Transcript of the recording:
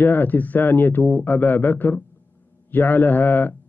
جاءت الثانية أبا بكر جعلها.